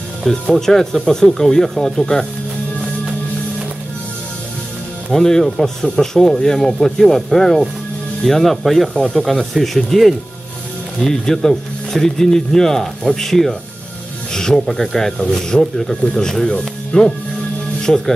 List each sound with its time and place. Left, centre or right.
0.2 s speech: centre
5.1 s speech: centre
14.3 s snake: centre
14.8 s speech: centre
17.8 s speech: centre